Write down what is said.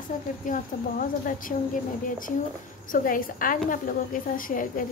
आशा करती हूँ आप सब बहुत ज़्यादा अच्छे होंगे, मैं भी अच्छी हूँ। सो गाइस, आज मैं आप लोगों के साथ शेयर कर